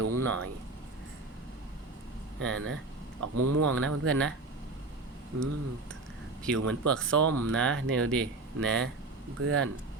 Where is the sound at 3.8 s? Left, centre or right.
Right.